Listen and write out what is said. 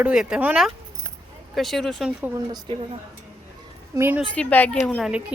रडू येते हो ना, कशी रुसून फुगून बसते बघा. मी नुसती बॅग घेऊन आले की.